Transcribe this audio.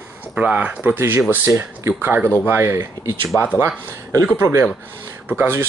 Pra proteger você, que o carga não vai e te bata lá. É o único problema. Por causa disso.